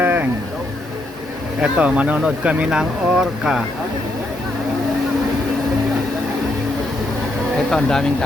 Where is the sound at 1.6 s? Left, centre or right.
Centre.